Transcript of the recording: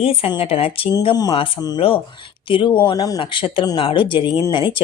ఈ సంఘటన చింగం మాసంలో తిరువోణం నక్షత్రం నాడు జరిగిందని.